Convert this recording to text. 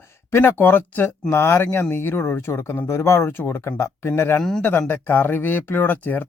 പിന്നെ കുറച്ച് നാരങ്ങ നീരൂടെ ഒഴിച്ചു കൊടുക്കുന്നുണ്ട്, ഒരുപാട് ഒഴിച്ചു കൊടുക്കണ്ട. പിന്നെ 2 തണ്ട് കറിവേപ്പിലൂടെ ചേർത്ത്.